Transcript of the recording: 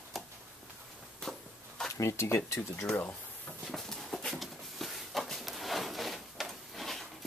I need to get to the drill.